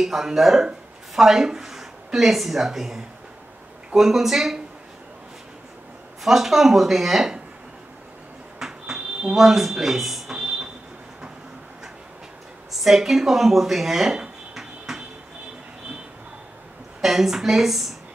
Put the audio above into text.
अंदर 5 प्लेसेस आते हैं। कौन कौन से? फर्स्ट को हम बोलते हैं ones place, second को हम बोलते हैं टेंस प्लेस,